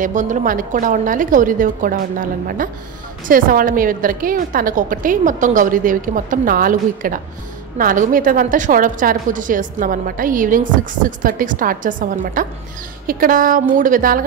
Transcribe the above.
ఇబ్బందులు మనకి కూడా ఉండాలి, గౌరీదేవికి కూడా ఉండాలన్నమాట. చేసేవాళ్ళం మేమిద్దరికి, తనకు ఒకటి, మొత్తం గౌరీదేవికి మొత్తం 4 ఇక్కడ 4. మిగతాదంతా షోడోపచార పూజ చేస్తున్నాం అనమాట. ఈవినింగ్ 6-6:30కి స్టార్ట్ చేస్తాం అనమాట. ఇక్కడ 3 విధాలుగా.